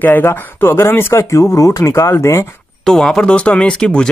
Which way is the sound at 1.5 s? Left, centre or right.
Left.